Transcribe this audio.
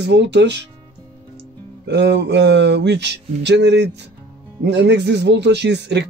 Voltage which generate next this voltage is